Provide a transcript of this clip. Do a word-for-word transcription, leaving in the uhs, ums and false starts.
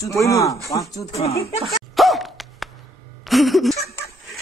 Moinul. Panchut Khan.